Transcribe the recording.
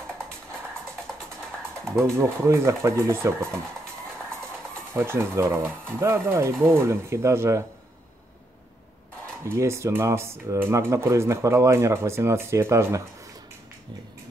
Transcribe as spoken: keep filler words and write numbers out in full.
Был в двух круизах, поделюсь опытом. Очень здорово. Да, да, и боулинг, и даже есть у нас на, на круизных лайнерах восемнадцатиэтажных.